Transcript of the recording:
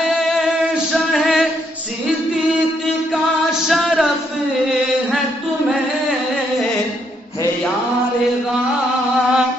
शाह सिद्दीक का शरफ है तुम्हें, है यार।